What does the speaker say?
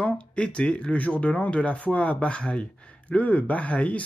Était le jour de l'an de la foi Baha'i. Le bahaïsme.